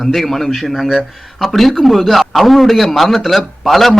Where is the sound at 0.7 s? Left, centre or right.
Centre.